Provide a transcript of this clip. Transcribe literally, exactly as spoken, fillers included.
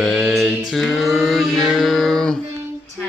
To you.